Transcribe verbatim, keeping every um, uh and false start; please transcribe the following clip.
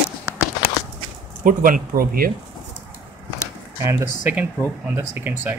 Put one probe here and the second probe on the second side.